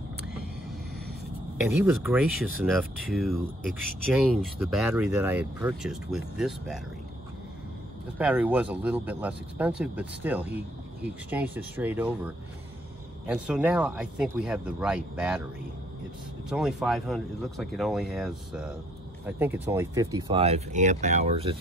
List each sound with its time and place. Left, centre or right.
1.8 s speech: centre
8.2 s speech: centre
13.3 s speech: centre
16.4 s speech: centre